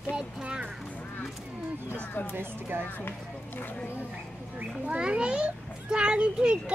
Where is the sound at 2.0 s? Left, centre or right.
Left.